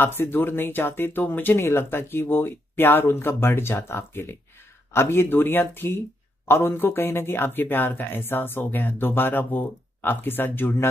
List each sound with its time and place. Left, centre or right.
0.2 s speech: left